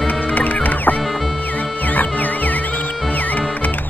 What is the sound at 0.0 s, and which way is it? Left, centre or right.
Music, left.